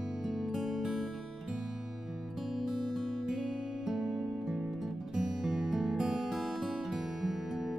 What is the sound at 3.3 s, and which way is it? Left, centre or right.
Music, centre.